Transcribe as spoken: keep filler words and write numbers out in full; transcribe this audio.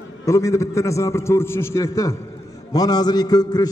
Oğlum, endi bitta narsani bir to'g'ri tushunish kerakda. Mana hozir ikkoving kurash.